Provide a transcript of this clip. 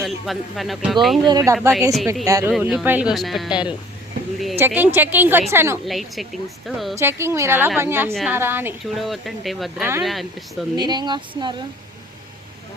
1 o'clock. గోంగూర డబ్బా కేసి పెట్టారు, ఉల్లిపాయలు కోసి పెట్టారు. చెకింగ్ వచ్చాను. లైట్ సెట్టింగ్స్ తో. చెకింగ్, మీరు ఎలా పని చేస్తున్నారా అని. చూడవద్దంటే భద్రాద్రిలా అనిపిస్తుంది. మీరేం వస్తున్నారు?